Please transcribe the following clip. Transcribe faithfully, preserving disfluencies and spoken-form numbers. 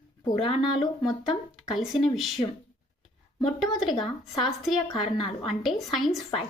పురాణాలు మొత్తం కలిసిన విషయం. మొట్టమొదటిగా శాస్త్రీయ కారణాలు అంటే సైన్స్ ఫ్యాక్ట్.